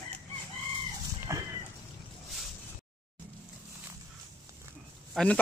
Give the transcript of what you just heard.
Anong